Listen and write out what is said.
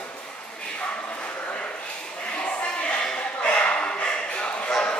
All right.